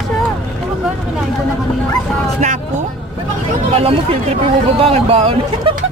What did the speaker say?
Snack ko? Alam mo, field trip yung pupunta, nagbaon.